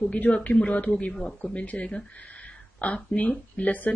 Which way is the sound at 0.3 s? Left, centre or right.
Left.